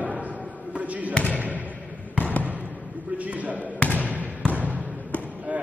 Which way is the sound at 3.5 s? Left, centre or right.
Left.